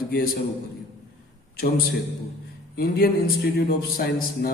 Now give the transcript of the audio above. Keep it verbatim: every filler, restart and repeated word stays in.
જગ્યાએ શરૂ કર્યું? જમશેદપુર. Indian institute of સાયન્સના.